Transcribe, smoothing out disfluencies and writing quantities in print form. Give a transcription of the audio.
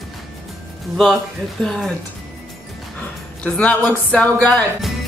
Look at that. Doesn't that look so good?